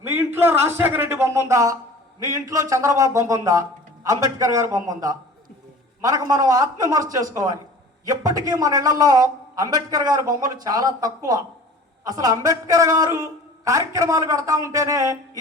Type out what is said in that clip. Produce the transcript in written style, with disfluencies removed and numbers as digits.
మీ ఇంట్లో రాజశేఖర రెడ్డి బొమ్మ ఉందా? మీ ఇంట్లో చంద్రబాబు బొమ్మ ఉందా? అంబేద్కర్ గారి బొమ్మ ఉందా? మనకు మనం ఆత్మవిమర్శ చేసుకోవాలి. ఇప్పటికీ మన ఇళ్లలో అంబేద్కర్ గారి బొమ్మలు చాలా తక్కువ. అసలు అంబేద్కర్ గారు కార్యక్రమాలు పెడతా ఉంటేనే.